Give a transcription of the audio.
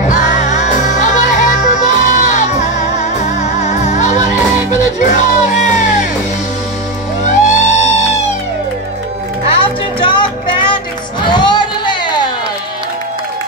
I want a hand for Bob! I want a hand for the drummer! After Dark Band Extraordinaire!